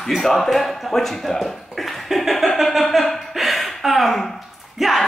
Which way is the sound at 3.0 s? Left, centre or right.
Centre.